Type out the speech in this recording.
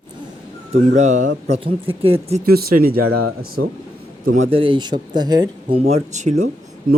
তোমরা প্রথম থেকে তৃতীয় শ্রেণী যারা আছো, তোমাদের এই সপ্তাহের হোমওয়ার্ক ছিল।